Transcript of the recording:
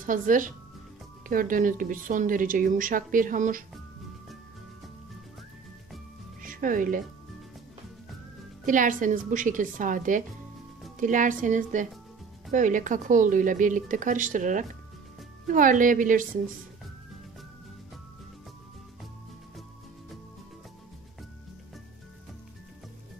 Hazır. Gördüğünüz gibi son derece yumuşak bir hamur. Şöyle. Dilerseniz bu şekil sade, dilerseniz de böyle kakaoluyla birlikte karıştırarak yuvarlayabilirsiniz.